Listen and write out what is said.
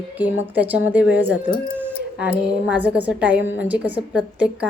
की मग त्याच्यामध्ये वेळ जातो. आणि माझं कसं टाईम म्हणजे कसं प्रत्येक काम.